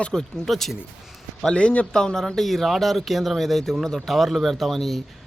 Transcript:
రాసుకుంటూ వచ్చింది. వాళ్ళు ఏం చెప్తా ఉన్నారంటే ఈ రాడారు కేంద్రం ఏదైతే ఉన్నదో టవర్లు పెడతామని.